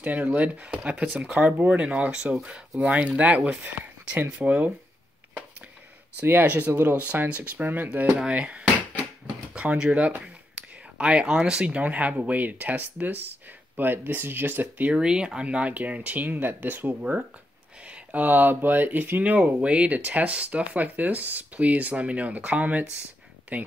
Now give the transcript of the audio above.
Standard lid. I put some cardboard and also lined that with tin foil. So yeah, it's just a little science experiment that I conjured up. I honestly don't have a way to test this, but this is just a theory. I'm not guaranteeing that this will work. But if you know a way to test stuff like this, please let me know in the comments. Thank